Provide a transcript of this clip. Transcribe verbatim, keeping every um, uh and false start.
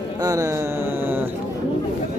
Ana.